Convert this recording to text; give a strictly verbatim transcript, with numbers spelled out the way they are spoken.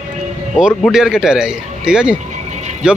और गुडईयर के टायर है ये, ठीक है जी। जो।